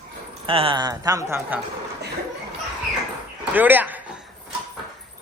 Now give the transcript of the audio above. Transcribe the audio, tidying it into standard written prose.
हा हा हा थांब थांब थांब बेवड्या.